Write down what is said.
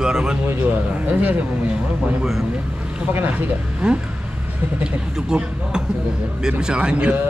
Juara banget. Bumbu juara. Ini sih bumbunya, banyak Bumbu ya. Bumbunya. Mau pakai nasi gak? Hmm? Cukup. Cukup ya. Biar bisa lanjut.